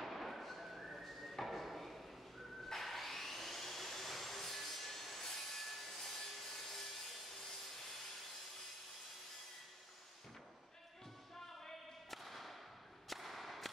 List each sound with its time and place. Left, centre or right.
0.0 s a sound: centre
2.7 s vacuum cleaner: centre
11.3 s basketball bounce: centre
12.2 s whip: centre